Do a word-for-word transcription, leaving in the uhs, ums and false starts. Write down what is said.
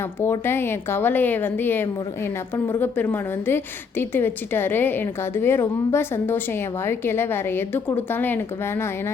நான் போட்டேன். என் கவலையை வந்து என் முரு என் அப்பன் முருகப்பெருமான் வந்து தீர்த்து வச்சிட்டாரு. எனக்கு அதுவே ரொம்ப சந்தோஷம். என் வாழ்க்கையில் வேறு எது கொடுத்தாலும் எனக்கு வேணாம். ஏன்னா.